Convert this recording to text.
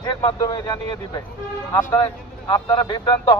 চিঠির মাধ্যমে জানিয়ে দিবে। আপনারা বিভ্রান্ত।